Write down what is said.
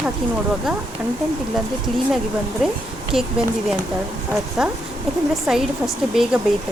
ಹಾಕಿ ನೋಡುವಾಗ ಅಂಟಂಟಿಲ್ಲ ಅಂದರೆ ಕ್ಲೀನಾಗಿ ಬಂದರೆ ಕೇಕ್ ಬೆಂದಿದೆ ಅಂತ ಅರ್ಥ. ಯಾಕೆಂದರೆ ಸೈಡ್ ಫಸ್ಟೇ ಬೇಗ ಬೇಯ್ತದೆ.